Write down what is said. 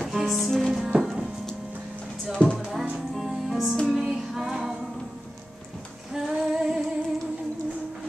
Kiss me now, don't ask me how. 'Cause